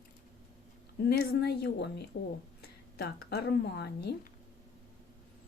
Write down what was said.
Незнайомі. О, так, Армані.